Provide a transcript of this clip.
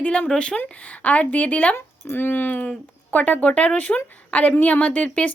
দিলাম রসুন, আর দিয়ে দিলাম কটা গোটা রসুন, আর এমনি আমাদের পেস্ট।